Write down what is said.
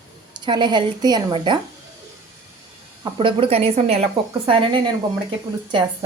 చాలా హెల్తీ అనమాట. అప్పుడప్పుడు కనీసం నెలకు ఒక్కసారైనా నేను గుమ్మడికాయ పులుసు చేస్తాను.